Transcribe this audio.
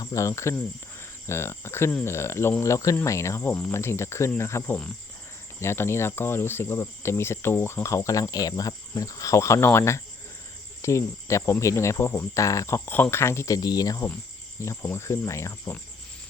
เราต้องขึ้น ลงแล้วขึ้นใหม่นะครับผมมันถึงจะขึ้นนะครับผม แล้วตอนนี้เราก็รู้สึกว่าแบบจะมีศัตรูของเขากำลังแอบนะครับมันเขานอนนะ ที่แต่ผมเห็นยังไงเพราะผมตาค่อนข้างที่จะดีนะครับผมนี่ครับผมก็ขึ้นใหม่นะครับผม